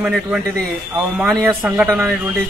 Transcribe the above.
అనేటువంటిది అవమానీయ సంఘటన అనేటువంటిది.